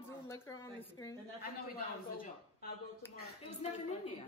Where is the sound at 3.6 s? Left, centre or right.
Centre.